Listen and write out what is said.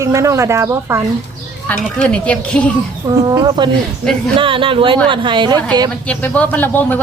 แม่น้องระดาบ่ฝัน อันเมื่อคืนนี่เจ็บคิง โอ้เพิ่นหน้ารวยนวดให้เลยเจ็บ มันเจ็บไปเบิดมันระบมไป